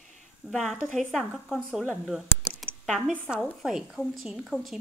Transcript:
Và tôi thấy rằng các con số lần lượt 86,0909.